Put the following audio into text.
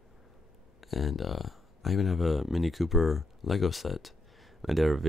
And I even have a Mini Cooper Lego set. I did a